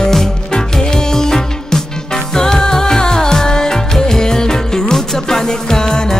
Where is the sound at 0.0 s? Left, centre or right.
Centre.